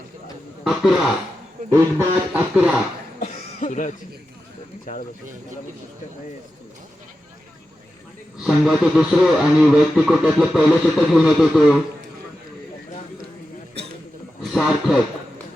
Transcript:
11, 1 बाद 11. सूरज 4. संघाचं दुसरं आणि वैयक्तिक कोट्यातलं पहिलं षटक घेऊन येतो तो सार्थक.